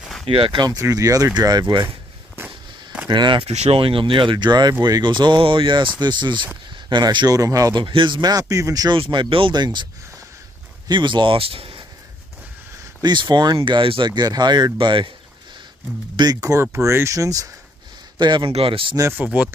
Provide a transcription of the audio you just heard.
You gotta come through the other driveway. And after showing him the other driveway, he goes, oh yes, this is, and I showed him how his map even shows my buildings. He was lost. These foreign guys that get hired by big corporations, they haven't got a sniff of what